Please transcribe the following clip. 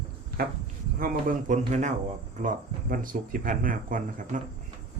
ครับ เฮามาเบิ่งผลหวยลาวออกรอบวันศุกร์ที่ผ่านมาก่อนนะครับเนาะ